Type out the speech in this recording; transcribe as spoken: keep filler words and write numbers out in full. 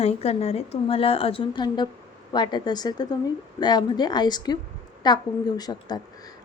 नाही करणार आहे. तुम्हाला अजून थंड वाटत असेल तर तुम्ही यामध्ये आईस क्यूब टाकून घेऊ शकतात.